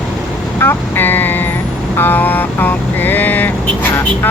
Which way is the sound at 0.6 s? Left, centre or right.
Left.